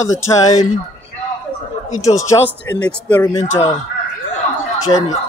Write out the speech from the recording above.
At the time, it was just an experimental journey.